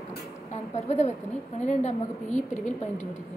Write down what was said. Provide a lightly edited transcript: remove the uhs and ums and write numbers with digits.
நான் பர்வதவர்த்தினி 12ஆம் வகுப்பு இ பிரிவில் பயின்று வருகிறேன்.